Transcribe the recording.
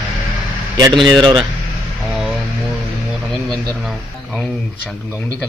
ಎಷ್ಟು ಮಂದಿ ಇದ್ರ ಅವ್ರ? ಮೂರು ಮಂದಿ ಬಂದಿರ ನಾವು. ಅವ್ನು ಗೌಂಡಿ.